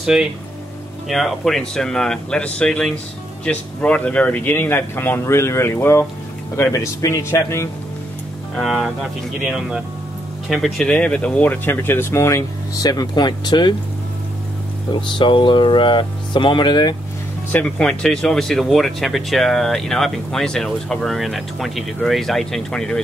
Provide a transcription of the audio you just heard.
See, you know, I put in some lettuce seedlings just right at the very beginning. They've come on really, really well. I've got a bit of spinach happening. I don't know if you can get in on the temperature there, but the water temperature this morning, 7.2. Little solar thermometer there, 7.2. So obviously the water temperature, you know, up in Queensland it was hovering around that 20 degrees, 18, 20 degrees.